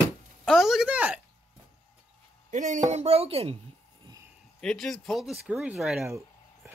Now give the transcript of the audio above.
Oh, look at that! It ain't even broken. It just pulled the screws right out.